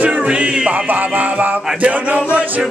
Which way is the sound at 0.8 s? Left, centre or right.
Right.